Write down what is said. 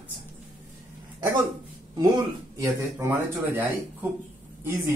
এখন মূল ইয়েতে প্রমাণে চলে যাই, খুব ইজি।